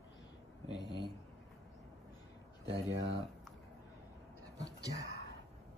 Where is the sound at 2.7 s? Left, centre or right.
Right.